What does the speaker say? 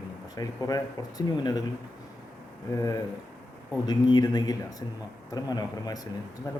പക്ഷേ അതിൽ കുറച്ച് ന്യൂനതകൾ ഒതുങ്ങിയിരുന്നെങ്കിൽ ആ സിനിമ അത്ര മനോഹരമായ സിനിമ, എന്ത് നല്ല.